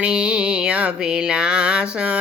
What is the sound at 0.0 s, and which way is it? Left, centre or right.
Speech, right.